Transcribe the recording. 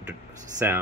sound.